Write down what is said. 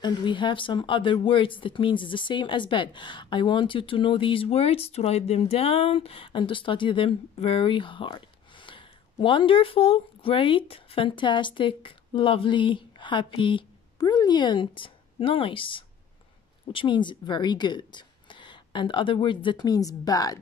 And we have some other words that means the same as bad. I want you to know these words, to write them down and to study them very hard. Wonderful, great, fantastic, lovely, happy, brilliant, nice, which means very good. And other words that means bad.